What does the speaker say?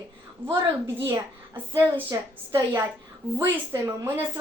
Ворог б'є, а селища стоять. Вистоїмо, ми на.